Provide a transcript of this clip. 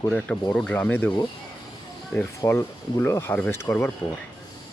করে একটা বড় ড্রামে দেব এর ফলগুলো হারভেস্ট করবার পর।